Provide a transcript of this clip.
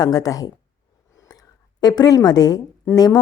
सांगत आहे. एप्रिलमध्ये नेमो.